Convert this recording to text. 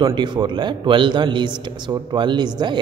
24ல் 12 தான் least. So 12 is the